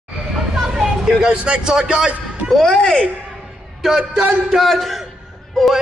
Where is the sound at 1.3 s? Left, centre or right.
Right.